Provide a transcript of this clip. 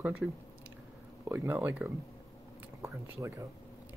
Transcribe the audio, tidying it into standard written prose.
Crunchy, but like not like a crunch, like a.